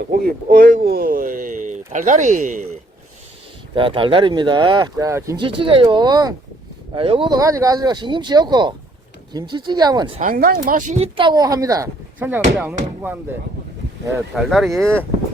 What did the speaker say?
고기, 어이구, 달달이. 자, 달달입니다. 자, 김치찌개용. 아, 요거도 가져가지고 신김치 넣고 김치찌개 하면 상당히 맛이 있다고 합니다. 선장들이 안 먹었는데. 예, 달달이.